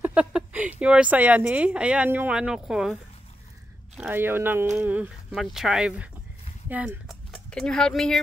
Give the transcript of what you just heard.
You are Sayan, eh? Ayan yung ano ko. Ayaw nang mag-thrive. Yan. Can you help me here?